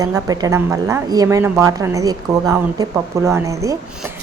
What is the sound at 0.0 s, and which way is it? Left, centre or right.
A woman's voice, centre.